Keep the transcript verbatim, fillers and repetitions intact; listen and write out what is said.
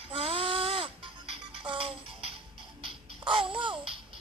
Um. Oh no.